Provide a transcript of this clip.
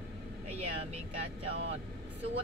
Bây giờ mình cá chọn សួន។